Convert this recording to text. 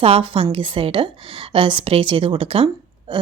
SAFF fungicide spray ചെയ്ത് കൊടുക്കാം.